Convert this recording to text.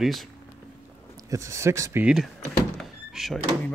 It's a 6-speed. Show you what I mean.